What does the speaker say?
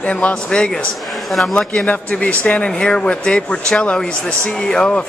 In Las Vegas. And I'm lucky enough to be standing here with Dave Porcello. He's the CEO of